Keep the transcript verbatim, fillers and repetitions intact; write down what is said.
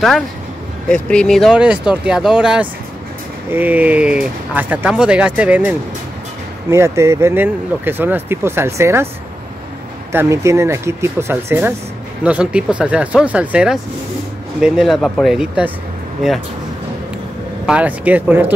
Exprimidores, torteadoras, eh, hasta tambo de gas te venden. Mira, te venden lo que son las tipos salseras. También tienen aquí tipos salseras. No son tipos salseras, son salseras. Venden las vaporeritas. Mira, para si quieres poner tu